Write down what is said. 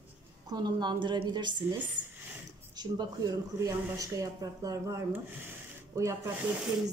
Konumlandırabilirsiniz. Şimdi bakıyorum kuruyan başka yapraklar var mı? O yaprakları temizledim.